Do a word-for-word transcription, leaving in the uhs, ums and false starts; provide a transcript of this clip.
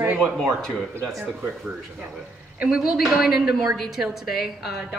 A little bit more to it, but that's the quick version Yeah. of it. And we will be going into more detail today. Uh,